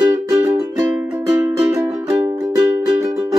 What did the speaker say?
(no speech)